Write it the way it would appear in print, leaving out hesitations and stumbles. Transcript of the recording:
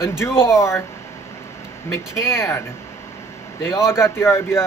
Andujar, McCann. They all got the RBI.